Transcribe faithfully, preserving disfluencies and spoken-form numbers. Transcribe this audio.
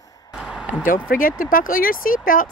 And don't forget to buckle your seatbelt.